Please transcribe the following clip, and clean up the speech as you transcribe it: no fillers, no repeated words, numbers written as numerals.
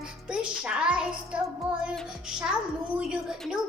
Пишаюсь тобою, шаную, люблю.